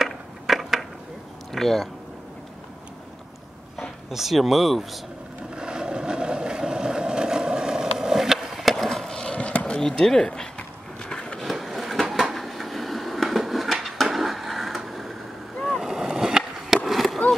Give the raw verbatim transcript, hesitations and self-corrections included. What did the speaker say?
Yeah. Let's see your moves. Oh, you did it.